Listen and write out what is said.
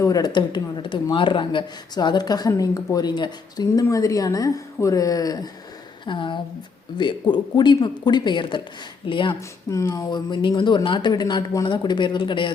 ஒரு இடத்த விட்டு இன்னொரு இடத்துக்கு மாறுறாங்க. ஸோ அதற்காக நீங்கள் போகிறீங்க. ஸோ இந்த மாதிரியான ஒரு குடிபெயர்தல் இல்லையா? நீங்கள் வந்து ஒரு நாட்டை விட்டு நாட்டு போனால் தான் குடிபெயர்தல் கிடையாது.